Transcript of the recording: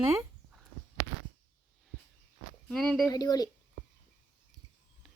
എങ്ങനെയുണ്ട്? അടിപൊളി.